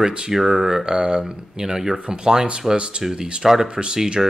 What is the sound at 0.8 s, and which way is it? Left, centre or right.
Speech, right.